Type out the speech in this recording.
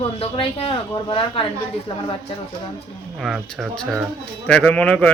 বন্ধক রাইখা ঘর ভাড়ার কারেন্ট বিল দিয়েছিলাম, আমার বাচ্চার ওষুধ আনছিলাম। আচ্ছা আচ্ছা, তো এখন মনে করেন।